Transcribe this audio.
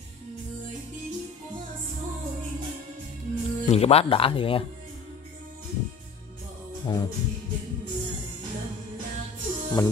Nhìn cái bát đã thì nha. Mình.